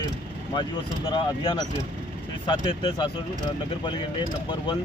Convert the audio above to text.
माझी वसुंधरा अभियान असेल, हे सातत्य सासवड नगरपालिकेने नंबर 1.